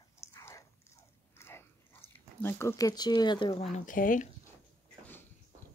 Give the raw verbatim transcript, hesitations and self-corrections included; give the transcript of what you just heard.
Now go get your other one, okay?